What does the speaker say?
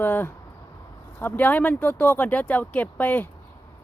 ครับเดี๋ยวให้มันโตๆก่อนเดี๋ยวจะเอาเก็บไป